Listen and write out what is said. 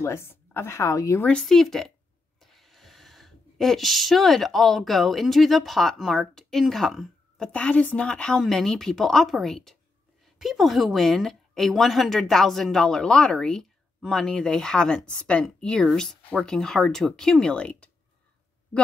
Of how you received it. It should all go into the pot marked income, but that is not how many people operate. People who win a $100,000 lottery, money they haven't spent years working hard to accumulate,